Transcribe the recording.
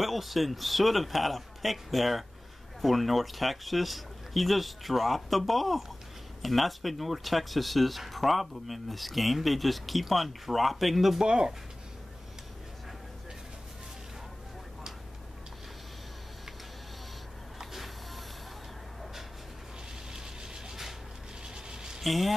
Wilson should have had a pick there for North Texas. He just dropped the ball. And that's been North Texas's problem in this game. They just keep on dropping the ball. And